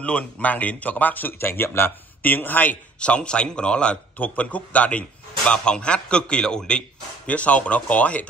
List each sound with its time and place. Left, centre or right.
0.0 s speech: left
3.0 s a man's voice: left
7.2 s a man's voice: left